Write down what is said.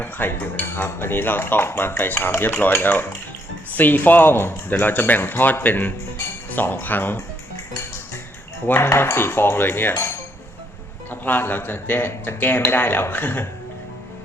ไข่เยอะนะครับ อันนี้เราตอกมาใส่ชามเรียบร้อยแล้ว สี่ฟอง เดี๋ยวเราจะแบ่งทอดเป็น 2 ครั้ง เพราะว่าถ้าทอดสี่ฟองเลยเนี่ย ถ้าพลาดแล้วจะแก้ไม่ได้แล้ว